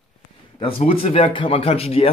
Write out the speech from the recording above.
Das Wurzelwerk, man kann schon die